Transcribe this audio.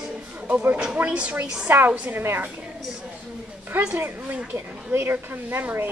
Over 23,000 Americans. President Lincoln later commemorated.